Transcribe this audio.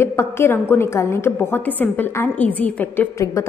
पक्के रंग को निकालने के बहुत ही simple and easy effective trick बता।